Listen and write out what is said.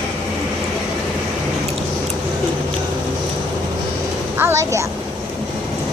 I like it.